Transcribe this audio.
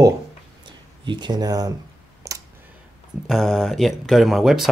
Or you can go to my website.